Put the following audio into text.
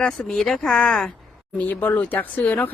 รัศมีเด้อค่ะ มีบ่รู้จักชื่อเนาะ